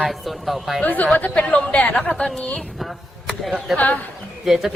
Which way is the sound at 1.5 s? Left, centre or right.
Left.